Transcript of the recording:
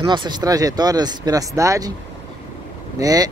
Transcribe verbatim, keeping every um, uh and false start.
Nossas trajetórias pela cidade, né?